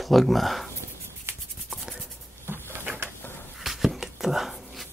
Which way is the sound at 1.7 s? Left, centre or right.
Centre.